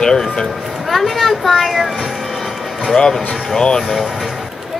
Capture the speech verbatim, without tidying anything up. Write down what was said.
Everything. Robin on fire. Robin's gone now.